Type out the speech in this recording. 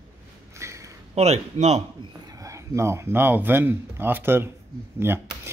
All right, now, then, after, yeah.